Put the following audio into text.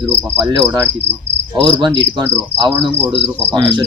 ಪಾಪ ಅಲ್ಲೇ ಓಡಾಡ್ತಿದ್ರು. ಅವ್ರು ಬಂದು ಇಟ್ಕೊಂಡ್ರು, ಅವಣ್ಣಂಗೂ ಹೊಡೆದ್ರು ಪಾಪ.